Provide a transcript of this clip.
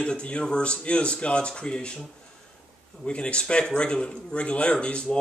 That the universe is God's creation. We can expect regularities,